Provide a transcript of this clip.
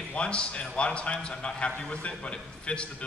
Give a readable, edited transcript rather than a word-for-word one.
Once, and a lot of times I'm not happy with it, but it fits the bill.